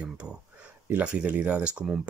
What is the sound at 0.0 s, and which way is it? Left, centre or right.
Speech, centre.